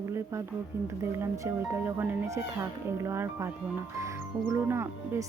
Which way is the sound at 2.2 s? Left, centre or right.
Right.